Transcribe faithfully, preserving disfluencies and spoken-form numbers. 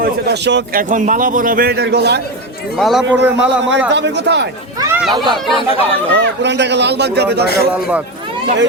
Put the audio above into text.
হয়েছে দর্শক, এখন মালা পরাবে এটার গলায়। মালা পড়বে, মালা মালা। যাবে কোথায়? ও, পুরান ঢাকা লালবাগ যাবে দর্শক। ঢাকা লালবাগ। এই।